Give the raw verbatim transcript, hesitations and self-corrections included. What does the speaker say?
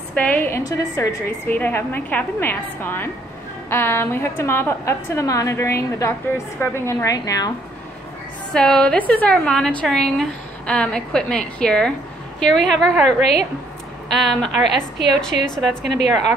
Spay into the surgery suite. I have my cap and mask on. Um, we hooked him up, up to the monitoring. The doctor is scrubbing in right now. So this is our monitoring um, equipment here. Here we have our heart rate, um, our S P O two, so that's gonna be our